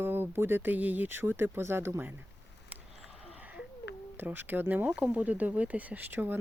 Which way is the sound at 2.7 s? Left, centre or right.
Centre.